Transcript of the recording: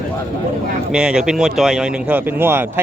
แม่อยากเป็นงัวจอยหน่อยหนึ่งครับเป็นงัวไทย